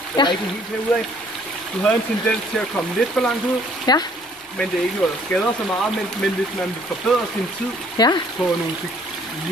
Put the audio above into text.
Der er ikke helt herudaf. Du havde en tendens til at komme lidt for langt ud. Ja. Men det er ikke noget, der skader så meget. Men hvis man vil forbedre sin tid på nogle.